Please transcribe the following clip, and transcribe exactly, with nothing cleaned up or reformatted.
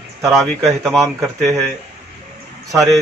तरावी का एहतमाम करते हैं। सारे।